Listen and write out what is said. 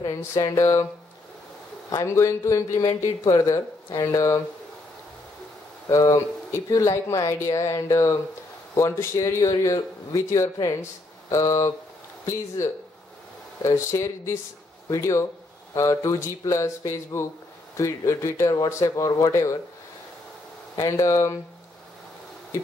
Friends, and I'm going to implement it further. And if you like my idea and want to share with your friends, please share this video to G+, Facebook, Twitter, WhatsApp or whatever. And if